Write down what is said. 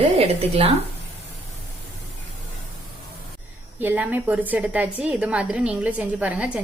எடுத்துக்கலாம். எல்லாமே பொரிச்சு எடுத்தாச்சு. இது மாதிரி நீங்களும் செஞ்சு பாருங்க.